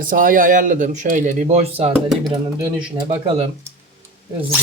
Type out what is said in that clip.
Sahayı ayarladım. Şöyle bir boş sahada Libra'nın dönüşüne bakalım. Hızlı.